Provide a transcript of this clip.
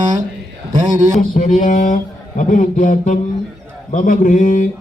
ధైర్యైశ్వర్య అభివృద్ధ్యర్థం మమ గృహే.